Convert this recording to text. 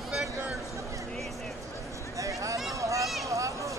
Fingers. Hey, high low, high low, high low.